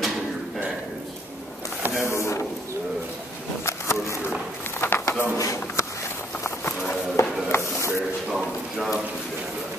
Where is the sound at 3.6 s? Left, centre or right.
Left.